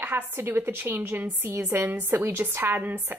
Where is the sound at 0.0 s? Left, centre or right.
Right.